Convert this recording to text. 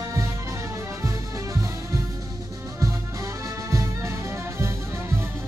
(no speech)